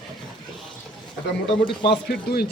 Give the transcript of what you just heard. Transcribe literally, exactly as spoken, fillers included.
এটা মোটামুটি পাঁচ ফিট দুই ইঞ্চি।